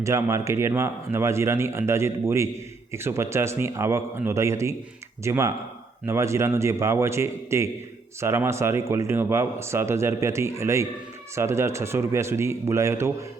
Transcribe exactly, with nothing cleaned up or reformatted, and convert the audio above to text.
ઊંઝા માર્કેટયાર્ડમાં નવા જીરાની અંદાજિત બોરી એકસો પચાસની આવક નોંધાઈ હતી, જેમાં નવા જીરાનો જે ભાવ હોય છે તે સારામાં સારી ક્વોલિટીનો ભાવ સાત હજાર રૂપિયાથી લઈ સાત હજાર છસો રૂપિયા સુધી બોલાયો હતો.